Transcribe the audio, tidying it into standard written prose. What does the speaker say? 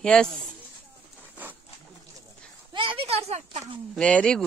Yes, मैं भी कर सकता हूँ। Very good.